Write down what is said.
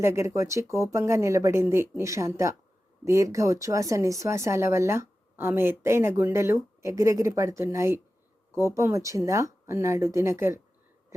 దగ్గరికి వచ్చి కోపంగా నిలబడింది నిశాంత. దీర్ఘ ఉచ్ఛ్వాస నిశ్వాసాల వల్ల ఆమె ఎత్తైన గుండెలు ఎగిరెగిరి పడుతున్నాయి. కోపం వచ్చిందా అన్నాడు దినకర్.